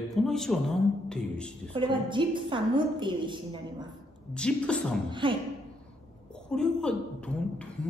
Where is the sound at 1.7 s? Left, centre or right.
Centre.